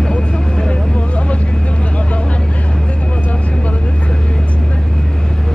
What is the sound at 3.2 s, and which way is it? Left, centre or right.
Vehicle, left.